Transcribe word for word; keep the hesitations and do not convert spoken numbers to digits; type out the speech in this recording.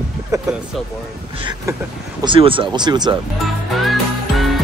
That's so boring. We'll see what's up. We'll see what's up.